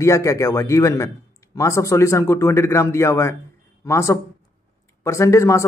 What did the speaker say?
दिया क्या क्या हुआ है गिवन में, mass of solution को 200 ग्राम दिया हुआ है, mass of percentage mass.